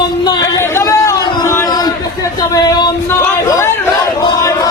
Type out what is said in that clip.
অন্যায় যাবে, অন্যায় যাবে, অন্যায়।